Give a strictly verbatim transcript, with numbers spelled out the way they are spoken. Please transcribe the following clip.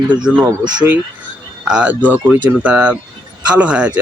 জন্য অবশ্যই দোয়া করি যেন তারা ভালো হয়ে যায়।